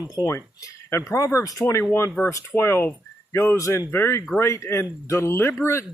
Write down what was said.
Point. And Proverbs 21 verse 12 goes in very great and deliberate